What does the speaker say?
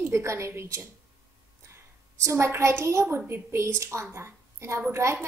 Bikaner region. So my criteria would be based on that, and I would write my